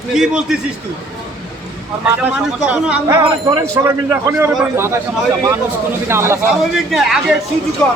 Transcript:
কি বলতেছিস তুই? একটা মানুষ কখনো আল্লাহ হ্যাঁ, ধরেন সবাই মিলে এখনই ওরে বাঁধেন। মানুষ কোনোদিন আল্লাহ স্বাভাবিক না, আগে সুযোগ কর।